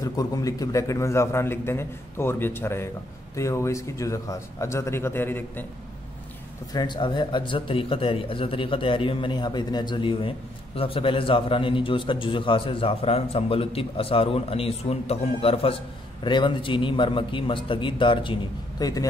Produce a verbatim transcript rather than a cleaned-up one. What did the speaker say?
फिर कुरकुम लिख के ब्रैकेट में ज़ाफ़रान लिख देंगे तो और भी अच्छा रहेगा। तो ये हो गई इसकी जुज़ ख़ास। अज्जा तरीक़ा तैयारी देखते हैं। तो फ्रेंड्स अब है अज्जा तरीक़ा तैयारी। अज्जा तरीक़ा तैयारी में मैंने यहाँ पे इतने अज्जा लिए हुए हैं। तो सबसे पहले ज़ाफ़रान, यानी जो इसका जुज़ ख़ास है, ज़ाफ़रान, संबलुत्तिब, असारून, अनीसून, तहुम करफस, रेवंद चीनी, मरमकी, मस्तगी, दारचीनी। तो इतने।